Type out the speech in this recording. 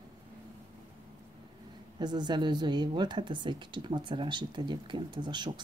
Ez az előző év volt, hát ez egy kicsit macerás itt egyébként, ez a sok.